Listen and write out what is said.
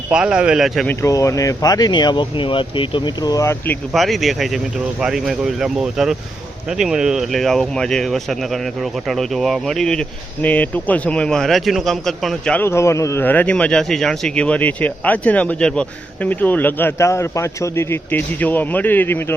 પાલ આવેલા છે મિત્રો. અને ભારીની આવકની વાત કરીએ તો મિત્રો, આટલી ભારી દેખાય છે મિત્રો. ભારીમાં કોઈ લાંબો વધારો નથી મળ્યો, એટલે આવકમાં જે વરસાદના કારણે થોડો ઘટાડો જોવા મળી રહ્યો છે. અને ટૂંક જ સમયમાં હરાજીનું કામકાજ પણ ચાલુ થવાનું હતું. હરાજીમાં જાસી જાણસી કેવા રહી છે આજના બજાર ભાવ. અને મિત્રો, લગાતાર 5-6 દિવસથી તેજી જોવા મળી રહી હતી મિત્રો.